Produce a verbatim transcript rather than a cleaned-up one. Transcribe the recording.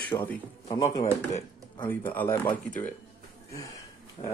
Shoddy. I'm not going to edit it. I'll leave it. I'll let Mikey do it.